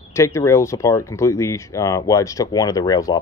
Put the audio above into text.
Take the rails apart completely. Well, I just took one of the rails off.